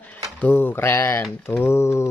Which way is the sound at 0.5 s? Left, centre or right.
Left.